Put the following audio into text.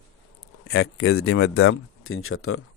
1 KG ডিমের দাম 300।